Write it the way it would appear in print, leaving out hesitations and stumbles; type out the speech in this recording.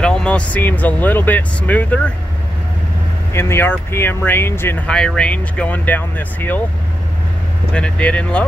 It almost seems a little bit smoother in the RPM range, in high range going down this hill than it did in low.